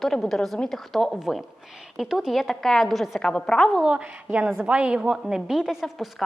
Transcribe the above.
Буде розуміти, хто ви. І тут є таке дуже цікаве правило, я називаю його "не бійтеся впускати.